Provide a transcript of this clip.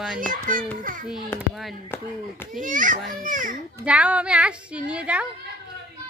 1 2 3 1 2 3 1 2। যাও, আমি আসছি, নিয়ে যাও।